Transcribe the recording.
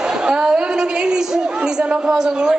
We hebben nog één liedje. Die is dan nogmaals ongelooflijk.